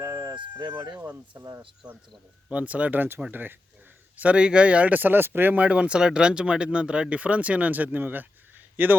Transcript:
Spray ಮಾಡಿ ಒಂದು ಸಲ ಸ್ಟ್ರಂಚ್ ಮಾಡಿ. ಒಂದು ಸಲ ಡ್ರಂಚ್ ಮಾಡಿರಿ ಸರ್. ಈಗ ಎರಡು ಸಲ ಸ್ಪ್ರೇ ಮಾಡಿ ಒಂದು ಸಲ ಡ್ರಂಚ್ ಮಾಡಿದ ನಂತರ ಡಿಫ್ರೆನ್ಸ್ ಏನು ಅನ್ಸೈತೆ ನಿಮಗೆ ಇದು?